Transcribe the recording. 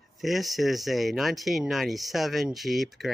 This is a 1997 Jeep.